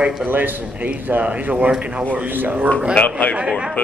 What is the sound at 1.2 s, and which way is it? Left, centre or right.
Speech, right.